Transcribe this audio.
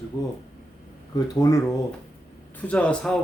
그 돈으로 투자 사업.